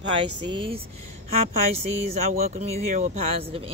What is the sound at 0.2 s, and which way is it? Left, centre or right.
Speech, right.